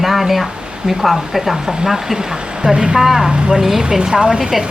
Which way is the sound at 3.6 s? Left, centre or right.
Centre.